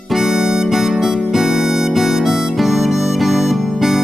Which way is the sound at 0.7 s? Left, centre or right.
Centre.